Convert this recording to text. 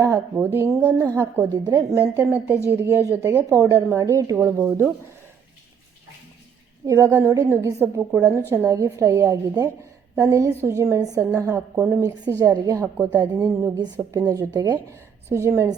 ಹಾಕ್ಬೋದು. ಇಂಗನ್ನು ಹಾಕೋದಿದ್ರೆ ಮೆಂತೆ ಮತ್ತು ಜೀರಿಗೆಯ ಜೊತೆಗೆ ಪೌಡರ್ ಮಾಡಿ ಇಟ್ಕೊಳ್ಬೋದು. ಇವಾಗ ನೋಡಿ, ನುಗ್ಗಿ ಸೊಪ್ಪು ಕೂಡ ಚೆನ್ನಾಗಿ ಫ್ರೈ ಆಗಿದೆ. ನಾನಿಲ್ಲಿ ಸೂಜಿ ಮೆಣಸನ್ನು ಹಾಕ್ಕೊಂಡು ಮಿಕ್ಸಿ ಜಾರಿಗೆ ಹಾಕ್ಕೋತಾ ಇದ್ದೀನಿ. ನುಗ್ಗಿ ಸೊಪ್ಪಿನ ಜೊತೆಗೆ ಸೂಜಿ ಮೆಣಸು.